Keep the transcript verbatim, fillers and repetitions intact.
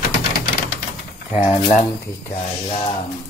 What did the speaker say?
Dalang di dalam.